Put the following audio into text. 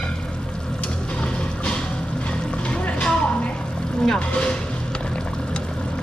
Nó lại to à mẹ? Nhỏ.